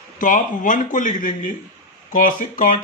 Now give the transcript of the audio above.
तो आप 1 को लिख देंगे कॉसेक कॉट।